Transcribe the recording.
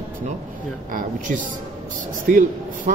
no? Yeah. Which is still